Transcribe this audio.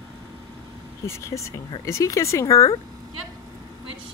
He's kissing her. Is he kissing her? Yep. Which